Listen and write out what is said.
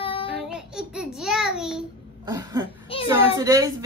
I'm gonna eat the jelly. So in today's